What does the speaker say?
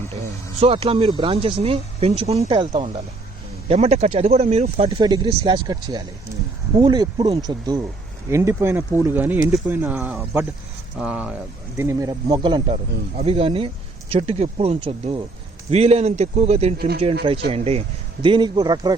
ఉంటాయి. సో అట్లా మీరు బ్రాంచెస్ని పెంచుకుంటూ వెళ్తూ ఉండాలి. ఎమ్మటే కట్, అది కూడా మీరు 45 degree slash cut చేయాలి. పూలు ఎప్పుడు ఉంచొద్దు. ఎండిపోయిన పూలు కానీ, ఎండిపోయిన బడ్, దీన్ని మీరు మొగ్గలు అంటారు, అవి కానీ చెట్టుకి ఎప్పుడు ఉంచొద్దు. వీలైనంత ఎక్కువగా దీన్ని ట్రిమ్ చేయడానికి ట్రై చేయండి. దీనికి కూడా రకరకాల.